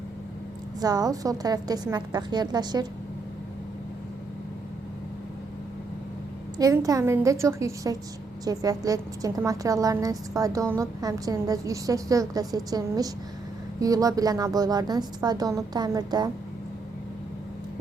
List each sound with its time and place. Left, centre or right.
0.8 s a woman's voice: centre
6.6 s a woman's voice: centre